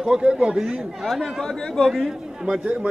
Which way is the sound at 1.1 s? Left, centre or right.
Centre.